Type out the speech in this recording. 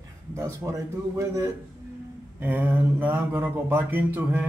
That's what I do with it. And now I'm gonna go back into him.